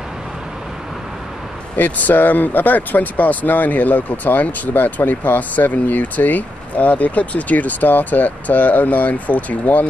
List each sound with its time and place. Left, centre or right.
1.8 s speech: left